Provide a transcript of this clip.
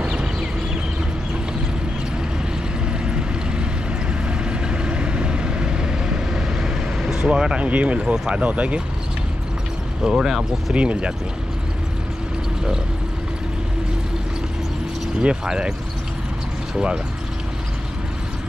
सुबह का टाइम ये मिल फ़ायदा होता है कि रोडें आपको फ्री मिल जाती हैं, तो ये फ़ायदा है सुबह का।